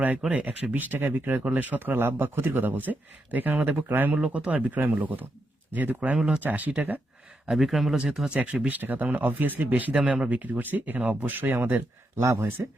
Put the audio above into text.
ক্রয় করে 120 টাকায় বিক্রয় করলে শতকরা লাভ বা ক্ষতির কথা বলছে। তো এখানে আমরা দেখবো ক্রয় মূল্য কত আর বিক্রয় মূল্য কত। যেহেতু ক্রয় মূল্য হচ্ছে 80 টাকা আর বিক্রয় মূল্য যেহেতু হচ্ছে 120 টাকা, তার মানে অবভিয়াসলি বেশি দামে আমরা বিক্রি করছি, এখানে অবশ্যই আমাদের লাভ হয়েছে।